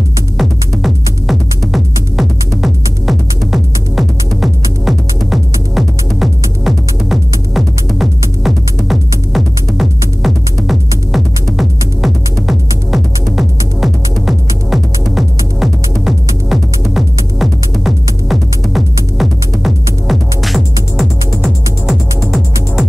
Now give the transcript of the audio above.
(no speech)